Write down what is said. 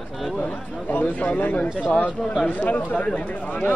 Awais Alam and Saad.